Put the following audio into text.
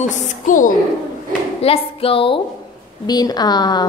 School. Let's go. Being.